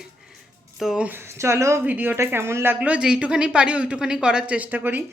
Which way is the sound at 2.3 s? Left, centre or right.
Right.